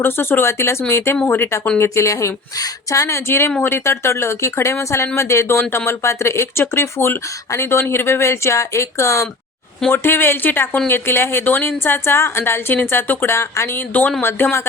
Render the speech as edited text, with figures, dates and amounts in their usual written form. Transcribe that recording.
थोडंसं सुरुवातीलाच मी इथे मोहरी टाकून घेतलेली आहे. छान जिरे मोहरी तडतडलं की खडे मसाल्यांमध्ये 2 तमालपत्र, 1 चक्री फूल आणि 2 हिरवे वेलच्या, 1 मोठी वेलची टाकून घेतलेली आहे. 2 इंचाचा दालचिनीचा तुकडा आणि 2 मध्यम.